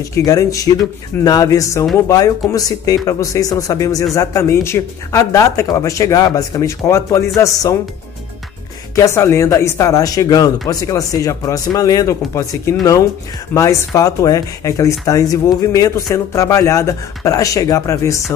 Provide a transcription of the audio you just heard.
Que garantido na versão mobile. Como eu citei para vocês, não sabemos exatamente a data que ela vai chegar, basicamente qual atualização que essa lenda estará chegando. Pode ser que ela seja a próxima lenda, ou como pode ser que não, mas fato é que ela está em desenvolvimento, sendo trabalhada para chegar para a versão.